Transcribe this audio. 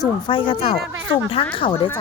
ซุ้มไฟเขาเจ้า ซุ้มทางเข้าเด้อจ้ะ